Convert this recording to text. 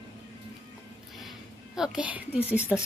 Okay, this is the